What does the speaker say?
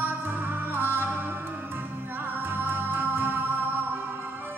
ざるや。